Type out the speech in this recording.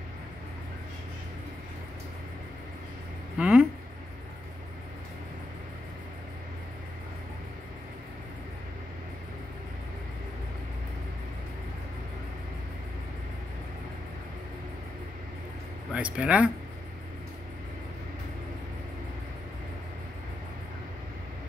Hum? Vai esperar?